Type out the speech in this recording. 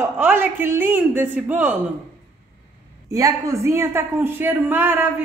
Olha que lindo esse bolo! E a cozinha tá com um cheiro maravilhoso.